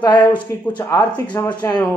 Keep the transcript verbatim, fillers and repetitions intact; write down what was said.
है उसकी कुछ आर्थिक समस्याएं हो।